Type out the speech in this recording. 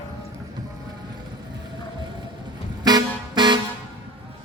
(no speech)